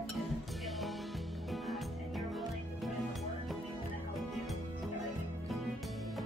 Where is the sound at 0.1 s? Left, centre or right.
Centre.